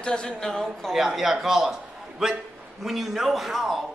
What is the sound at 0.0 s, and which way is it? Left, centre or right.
Speech, centre.